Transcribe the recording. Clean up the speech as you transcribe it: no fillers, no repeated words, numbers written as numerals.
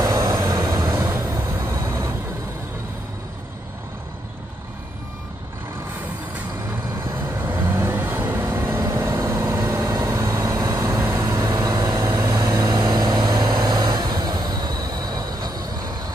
(no speech)